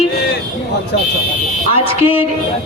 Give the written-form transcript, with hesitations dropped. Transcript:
আজকের।